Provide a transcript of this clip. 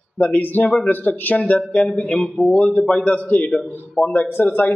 The reasonable restriction that can be imposed by the state on the exercise